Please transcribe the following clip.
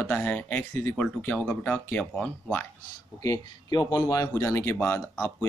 पता है x is equal to क्या होगा बेटा, k upon y। Okay, k upon y हो जाने के बाद आपको।